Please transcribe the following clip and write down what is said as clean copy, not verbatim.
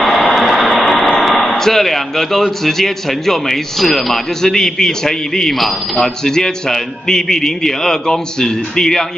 这两个都是直接乘就没事了嘛，就是力臂乘以力嘛，啊，直接乘力臂0.2公尺，力量。